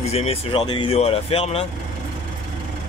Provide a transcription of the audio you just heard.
Vous aimez ce genre de vidéo à la ferme là.